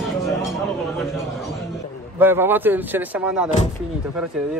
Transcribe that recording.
Beh, ma ce ne stiamo andando, abbiamo finito, però ti devo dire.